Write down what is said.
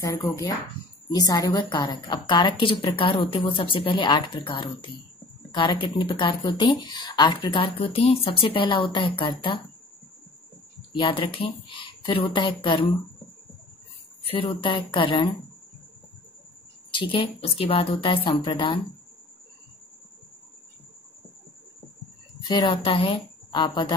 सर्ग हो गया, ये सारे हुए कारक। अब कारक के जो प्रकार होते हैं वो सबसे पहले 8 प्रकार होते हैं। कारक कितने प्रकार के होते हैं? 8 प्रकार के होते हैं। सबसे पहला होता है कर्ता, याद रखें। फिर होता है कर्म, फिर होता है करण, ठीक है। उसके बाद होता है संप्रदान, फिर आता है आपादान।